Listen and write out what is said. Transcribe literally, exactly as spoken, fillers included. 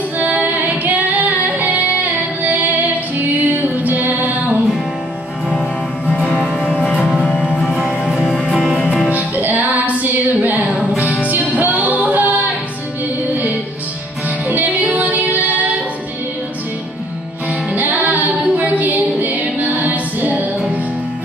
Like I have left you down, but I'm still around. 'Cause your whole heart's a village, and everyone you love's built it, and I've been working there myself.